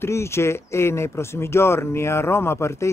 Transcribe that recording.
E nei prossimi giorni a Roma partecipa.